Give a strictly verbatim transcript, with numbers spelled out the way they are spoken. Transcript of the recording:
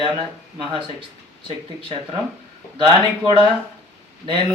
ధ్యాన మహాశక్తి శక్తి క్షేత్రం. దానికి కూడా నేను.